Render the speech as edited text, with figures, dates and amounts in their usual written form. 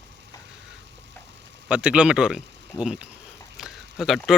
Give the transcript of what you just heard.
10 kilometre வருங்க பூமிக்கு. Cut.